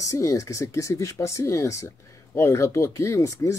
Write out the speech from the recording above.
Paciência, que esse aqui é serviço de paciência. Olha, eu já tô aqui uns 15